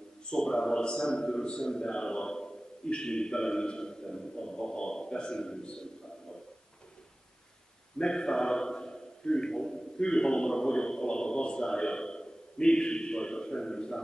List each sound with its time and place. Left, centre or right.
0.3 s a man's voice: centre
8.0 s a man's voice: centre